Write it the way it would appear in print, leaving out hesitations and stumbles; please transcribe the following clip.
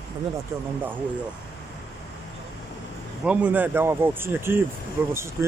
Tá vendo aqui o nome da rua aí, ó. Vamos, né, dar uma voltinha aqui para vocês conhecerem.